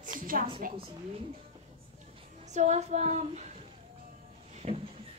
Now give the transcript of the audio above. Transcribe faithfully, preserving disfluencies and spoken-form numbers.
To drop it. So if um.